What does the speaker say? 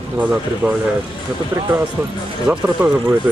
Вода прибавляет. Это прекрасно. Завтра тоже будет.